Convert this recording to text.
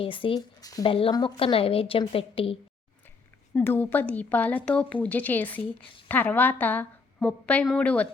చేసి బెల్లం ముక్క నైవేద్యం పెట్టి ధూపదీపాలతో పూజ చేసి తర్వాత 33.